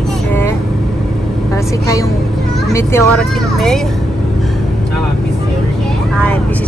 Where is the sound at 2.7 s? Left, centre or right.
Centre.